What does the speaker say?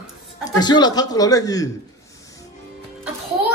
Ka siu la thak tuk lo le hi. A thaw.